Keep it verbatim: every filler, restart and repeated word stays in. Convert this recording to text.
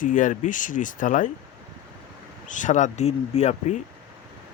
TRB সিরিজতলায় সারা দিন ব্যাপী।